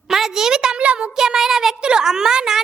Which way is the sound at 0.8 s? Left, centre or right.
Right.